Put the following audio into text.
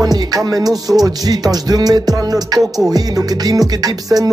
Kam menu se o gji, tash 2 metra nër toko hi. Nuk e di, nuk e di pse.